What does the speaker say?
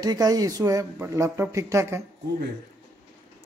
Battery का ही issue है, but laptop ठीक ठाक है।